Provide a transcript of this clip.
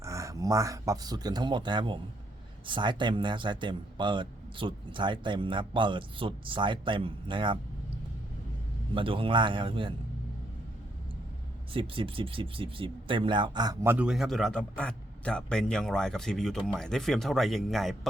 มาปรับสุดกันทั้งหมดนะครับผม ซ้ายเต็มนะซ้ายเต็ม เปิดสุดซ้ายเต็มนะ เปิดสุดซ้ายเต็มนะครับ มาดูข้างล่างครับเพื่อน10 10 10 10 10 10เต็มแล้วอ่ะมาดูกันครับ The Last of Us จะเป็นอย่างไรกับ CPU ตัวใหม่ ได้เฟรมเท่าไหร่ยังไง